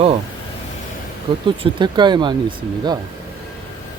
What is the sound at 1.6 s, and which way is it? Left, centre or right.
Speech, right.